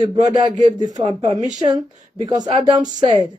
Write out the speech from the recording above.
The brother gave the permission, because Adam said.